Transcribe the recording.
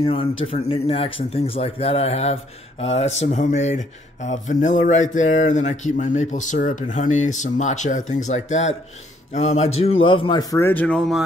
On different knickknacks and things like that I have. That's some homemade vanilla right there. And then I keep my maple syrup and honey, some matcha, things like that. I do love my fridge and all my